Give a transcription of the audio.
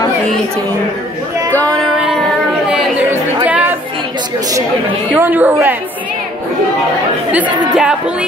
Eating. Going around, and there's the dab. You're under arrest. This is the dab police.